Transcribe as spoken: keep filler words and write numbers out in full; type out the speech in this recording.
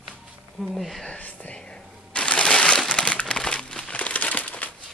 Un desastre.